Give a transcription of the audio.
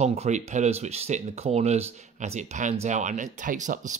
Concrete pillars which sit in the corners as it pans out, and it takes up the